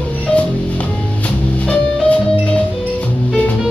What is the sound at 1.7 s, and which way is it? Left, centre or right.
Music, left.